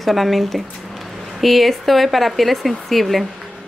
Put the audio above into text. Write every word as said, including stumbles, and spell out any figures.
Solamente. Y esto es para pieles sensibles.